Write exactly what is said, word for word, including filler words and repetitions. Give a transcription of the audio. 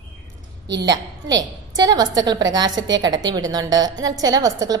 ഇല്ല, അല്ലേ? ചില വസ്തുക്കൾ പ്രകാശത്തെ കടത്തിവിടുന്നുണ്ട്, എന്നാൽ ചില വസ്തുക്കൾ.